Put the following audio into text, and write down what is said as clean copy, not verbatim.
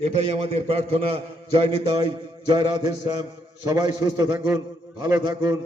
এটাই আমাদের প্রার্থনা। জয় নিতাই, জয় রাধেশ্যাম। সবাই সুস্থ থাকুন, ভালো থাকুন।